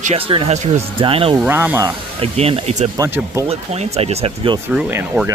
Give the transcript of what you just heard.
Chester and Hester's Dinorama. Again, it's a bunch of bullet points. I just have to go through and organize.